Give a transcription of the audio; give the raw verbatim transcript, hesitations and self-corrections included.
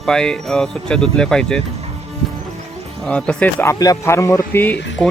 पाय अ, स्वच्छ धुतले पाहिजेत. अ, तसेच आपल्या फार्मवरती कोण.